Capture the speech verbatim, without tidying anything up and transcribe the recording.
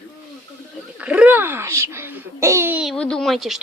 Краш! Эй, вы думаете, что